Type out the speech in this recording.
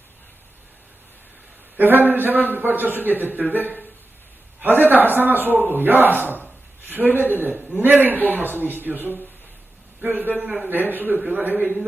Efendimiz hemen bir parça su getirttirdi. Hazreti Hasan'a sordu. Ya Hasan, söyle dedi, ne renk olmasını istiyorsun? Gözlerinin önünde hem su döküyorlar hem elinde.